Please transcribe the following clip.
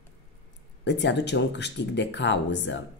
Îți aduce un câștig de cauză.